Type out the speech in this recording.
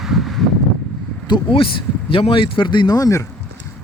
То ось я маю твердий намір.